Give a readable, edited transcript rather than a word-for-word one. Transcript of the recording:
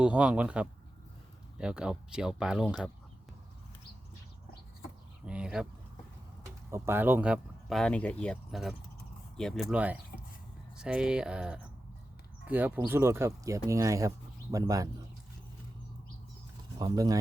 ห้องก่อนครับ เดี๋ยวก็เอาเสียวปลาลงครับ นี่ครับ เอาปลาลงครับปลานี่ก็เอียบนะครับ เอียบเรียบร้อย ใส่ เกลือผงชูรสครับเอียบง่ายๆครับบ้านๆความเรื่องง่าย